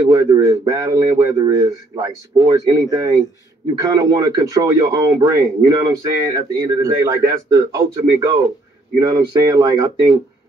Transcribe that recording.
Whether it's battling, whether it's like sports, anything, you kind of want to control your own brand. You know what I'm saying? At the end of the day, like that's the ultimate goal. You know what I'm saying? Like I think